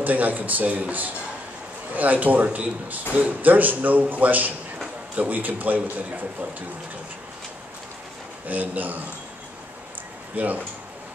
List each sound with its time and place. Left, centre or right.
0.0 s a man's voice: right
8.5 s speech: right
10.3 s speech: right